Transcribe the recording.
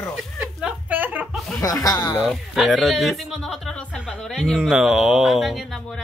Los perros. Los perros. Así le decimos nosotros los salvadoreños. No. Andan enamorados.